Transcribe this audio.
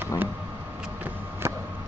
Nine.